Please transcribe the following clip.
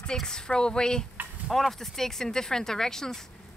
Sticks, throw away all of the sticks in different directions.